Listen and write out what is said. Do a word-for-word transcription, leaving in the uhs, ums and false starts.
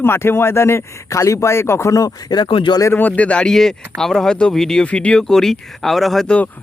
মাঠে ময়দানে খালি পায়ে কখনো এরকম জলের মধ্যে দাঁড়িয়ে আমরা হয়তো ভিডিও ফিডিও করি, আমরা হয়তো।